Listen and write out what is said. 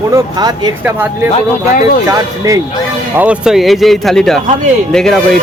কোনো ভাত এক্সট্রা ভাত নিলে কোনো ভাতের চার্জ নেই। অবশ্যই এই যে এই থালিটা দেখে রাখো, এই।